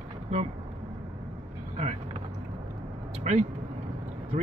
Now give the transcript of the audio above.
No. All right. Ready? 3.